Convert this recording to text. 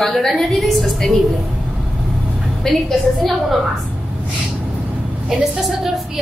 Valor añadido y sostenible. Venid, que os enseño alguno más. En estos otros